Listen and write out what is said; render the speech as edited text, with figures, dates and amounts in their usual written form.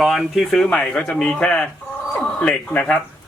กรณ์ที่ซื้อใหม่ก็จะมีแค่ เหล็กนะครับ